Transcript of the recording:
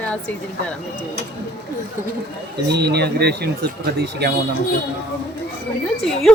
ആ സ്റ്റേജിൽ കയറാൻ പറ്റിയത്. ഇനി ഇനാഗ്രേഷൻസ് പ്രതീക്ഷിക്കാമോ നമുക്ക്? എന്നാ ചെയ്യും.